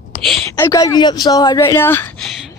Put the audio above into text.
I'm cracking up so hard right now.